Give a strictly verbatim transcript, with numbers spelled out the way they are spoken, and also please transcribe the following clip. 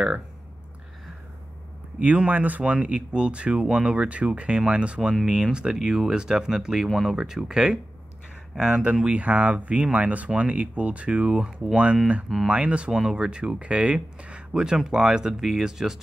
U minus one equal to one over two k minus one means that u is definitely one over two k. And then we have v minus one equal to one minus one over two k, which implies that v is just